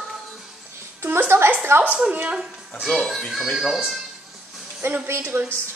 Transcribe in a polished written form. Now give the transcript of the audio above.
Du musst doch erst raus von hier. Ach so, wie komme ich raus? Wenn du B drückst.